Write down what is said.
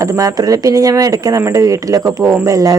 അതുമാത്രമല്ല, പിന്നെ ഞാൻ ഇടയ്ക്ക് നമ്മുടെ വീട്ടിലൊക്കെ പോകുമ്പോൾ എല്ലാവരും.